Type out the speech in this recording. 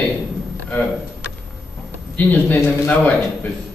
Денежное наименование, то есть.